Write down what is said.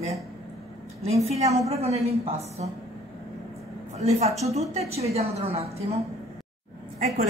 Le infiliamo proprio nell'impasto. Le faccio tutte e ci vediamo tra un attimo. Eccole.